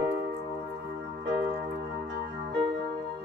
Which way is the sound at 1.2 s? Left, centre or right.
Right.